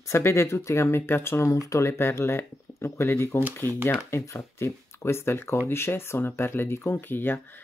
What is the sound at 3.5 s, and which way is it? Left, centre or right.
Speech, left.